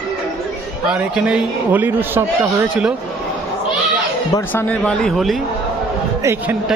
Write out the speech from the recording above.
আর এখানেই হোলির উৎসবটা হয়েছিল, বরসানে বালি হোলি এইখানটাই।